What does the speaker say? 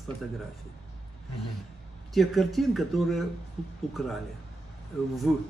Фотографий. Тех картин, которые украли в